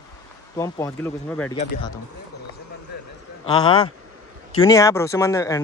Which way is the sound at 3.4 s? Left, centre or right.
Centre.